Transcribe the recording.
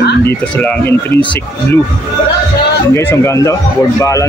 Dito silang intrinsic blue. Yan guys, ang ganda. Board balance.